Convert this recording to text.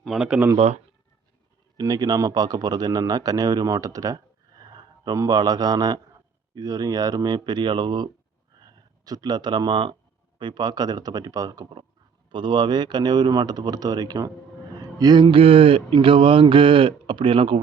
வணக்கம் நண்பா. இன்றைக்கி நாம் பார்க்க போகிறது என்னென்னா, கன்னியாகுமரி மாவட்டத்தில் ரொம்ப அழகான, இதுவரையும் யாருமே பெரிய அளவு சுற்றுலாத்தலமாக போய் பார்க்காத இடத்த பற்றி பார்க்க போகிறோம். பொதுவாகவே கன்னியாகுமரி மாவட்டத்தை பொறுத்த வரைக்கும் ஏங்க இங்கே வாங்க அப்படியெல்லாம்.